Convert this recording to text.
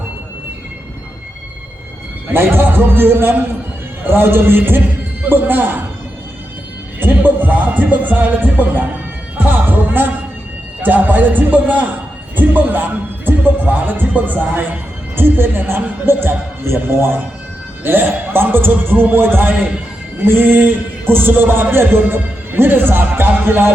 ในท่าพรหมยืนนั้น เราจะมีทิศเบื้องหน้า ทิศเบื้องขวา ทิศเบื้องซ้ายและทิศเบื้องหลังท่าพรหมนั่ง จะไปในทิศเบื้องหน้า ทิศเบื้องหลัง ทิศเบื้องขวาและทิศเบื้องซ้าย ที่เป็นอย่างนั้นเนื่องจากเหลี่ยมมวย และบรรพชนครูมวยไทย มีกุศโลบายแยบยลครับวิทยาศาสตร์การกีฬา